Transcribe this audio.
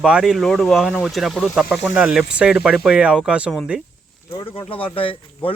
భారీ లోడు వాహనం వచ్చినప్పుడు తప్పకుండా లెఫ్ట్ సైడ్ పడిపోయే అవకాశం ఉంది. రోడ్డు గుంటలు పడ్డాయి.